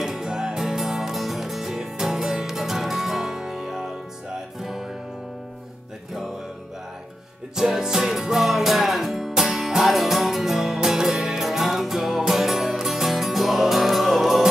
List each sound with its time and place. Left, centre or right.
0.0 s music: centre
7.5 s music: centre